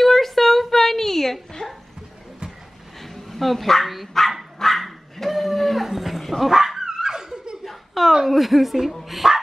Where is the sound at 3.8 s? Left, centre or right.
Centre.